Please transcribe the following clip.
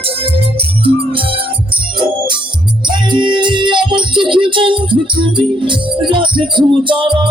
এই আমার চোখে বন্ধু তুমি রাতে তারা।